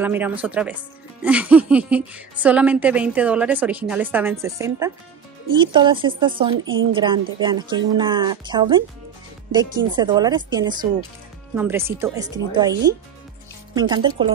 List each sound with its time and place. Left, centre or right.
0.0 s a woman's voice: centre
6.6 s a woman's voice: right
7.0 s speech: centre